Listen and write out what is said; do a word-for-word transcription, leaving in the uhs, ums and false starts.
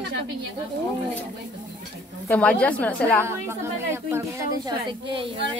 Kaya mo-adjust man na sila. Sa balay, twenty thousand. Sige.